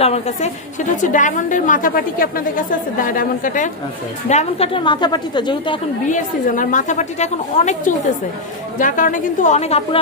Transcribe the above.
আমার কাছে, সেটা হচ্ছে ডায়মন্ডের মাথা পাটি কি আপনাদের কাছে আছে? ডায়মন্ড কাটের, ডায়মন্ড কাটের মাথা পাটিটা যেহেতু এখন বিয়ের সিজন আর মাথা পাটিটা এখন অনেক চলতেছে, যার কারণে কিন্তু অনেক আপুরা।